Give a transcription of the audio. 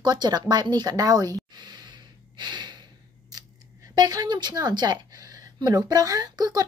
គាត់ចរិតបែបនេះក៏ដោយ។ ពេលខ្លះខ្ញុំឆ្ងល់អញ្ចេះ មនុស្សប្រុសគឺគាត់